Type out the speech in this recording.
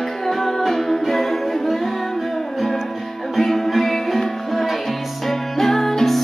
Cold and glamour have been replaced and.